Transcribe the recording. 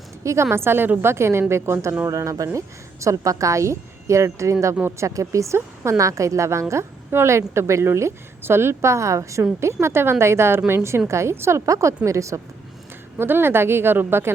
ಈಗ ಮಸಾಲೆ ರುಬ್ಬಕ್ಕೆ ಏನೇನು ಬೇಕು ಅಂತ ನೋಡೋಣ ಬನ್ನಿ. ಸ್ವಲ್ಪ ಕಾಯಿ, 2ರಿಂದ 3 ಚಕ್ಕೆ ಪೀಸು, ಒಂದು 4-5 ಲವಂಗ, 7-8 ಬೆಳ್ಳುಳ್ಳಿ, ಸ್ವಲ್ಪ ಶುಂಠಿ ಮತ್ತು ಒಂದು 5-6 ಮೆಣಸಿನ್ಕಾಯಿ, ಸ್ವಲ್ಪ ಕೊತ್ತಂಬರಿ ಸೊಪ್ಪು. ಮೊದಲನೇದಾಗಿ ಈಗ ರುಬ್ಬಕ್ಕೆ.